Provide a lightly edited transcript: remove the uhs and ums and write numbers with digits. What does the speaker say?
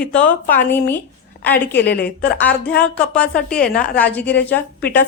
इथं पाणी मी ॲड केलेले आहे. तर अर्ध्या कपासाठी आहे ना राजगिऱ्याच्या पिठासाठी.